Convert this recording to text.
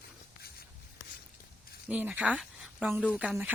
นี่นะคะ ลองดูกันนะคะ